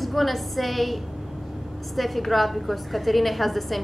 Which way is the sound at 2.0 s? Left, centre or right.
Centre.